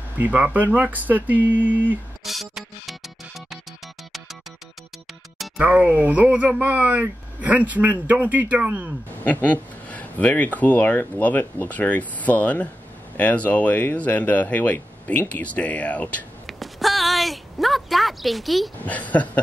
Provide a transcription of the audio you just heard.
Bebop and Rocksteady. No, those are my henchmen. Don't eat them. Very cool art. Love it. Looks very fun, as always. And, hey, wait, Binky's Day Out. Hi! Not that, Binky.